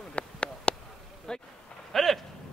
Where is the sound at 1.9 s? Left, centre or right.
Centre.